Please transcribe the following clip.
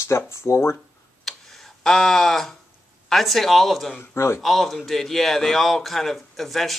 Step forward? I'd say all of them. Really? All of them did. Yeah, they all kind of eventually.